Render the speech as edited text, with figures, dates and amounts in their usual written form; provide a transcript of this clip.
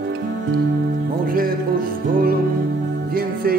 Może pozwolą więcej.